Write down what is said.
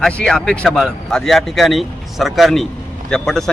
अशी अपेक्षा बाळगतो. आज या ठिकाणी सरकारने ज्या पटसंख्या